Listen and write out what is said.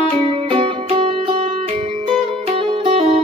(no speech)